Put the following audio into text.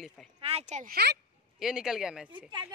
हाँ चल हट। ये निकल गया मैच से।